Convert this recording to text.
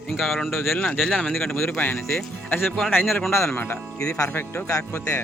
ఇంకా రెండు జల్లాను ఎందుకంటే ముదిరిపోయాయి అనేసి. అది చెప్పుకోవాలంటే 5 నెలలకు ఉండాలన్నమాట. ఇది పర్ఫెక్ట్. కాకపోతే.